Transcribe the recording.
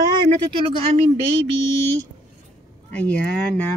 Natutulog ang aming baby. Ayan na.